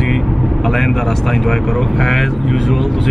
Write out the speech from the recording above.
ال عین دا رستہ انجوائے کرو۔ ایز یوژوئل تسیں۔